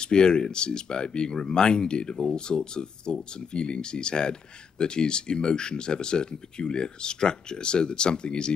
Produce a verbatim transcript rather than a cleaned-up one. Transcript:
Experiences, by being reminded of all sorts of thoughts and feelings he's had, that his emotions have a certain peculiar structure, so that something is